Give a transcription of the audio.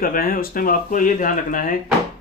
कर रहे हैं उस टाइम आपको ये ध्यान रखना है।